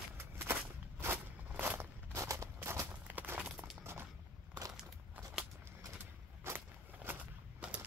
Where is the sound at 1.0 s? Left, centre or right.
Right.